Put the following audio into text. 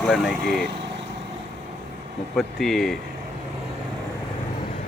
இன்னைக்கு 30.